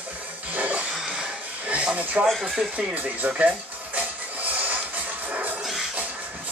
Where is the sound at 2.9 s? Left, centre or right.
Right.